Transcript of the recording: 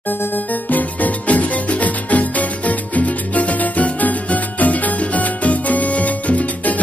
(no speech)